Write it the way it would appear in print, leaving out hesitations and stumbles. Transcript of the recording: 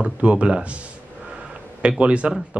12. Equalizer.